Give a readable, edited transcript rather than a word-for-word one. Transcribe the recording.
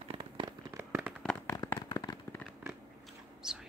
Sorry.